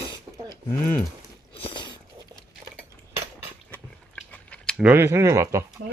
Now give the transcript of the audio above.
면이 생명 맞다.